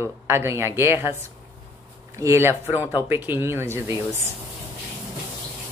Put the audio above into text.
A ganhar guerras e ele afronta o pequenino de Deus.